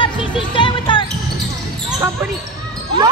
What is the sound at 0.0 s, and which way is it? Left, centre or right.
Music, centre.